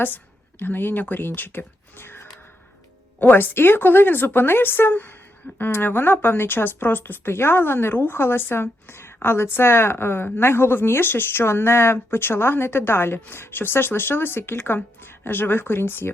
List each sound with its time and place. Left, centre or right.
0.6 s a woman's voice: left